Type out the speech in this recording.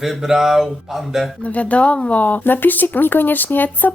Wybrał pandę. No wiadomo. Napiszcie mi koniecznie, co